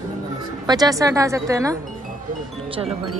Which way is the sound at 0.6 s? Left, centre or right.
Centre.